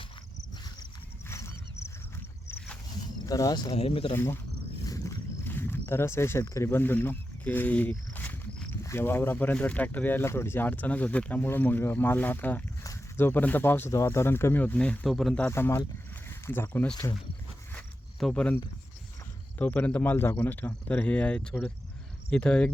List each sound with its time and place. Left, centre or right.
1.3 s horse: left
3.2 s speech: left
4.1 s speech: left
5.5 s speech: left
8.7 s speech: left
14.6 s speech: centre
15.0 s speech: centre
15.4 s speech: left
18.2 s speech: centre
19.5 s speech: left